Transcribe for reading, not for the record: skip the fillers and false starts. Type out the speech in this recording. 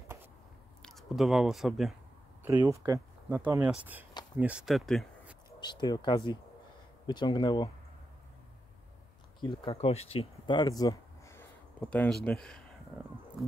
Zbudowało sobie kryjówkę, natomiast niestety przy tej okazji wyciągnęło kilka kości bardzo potężnych.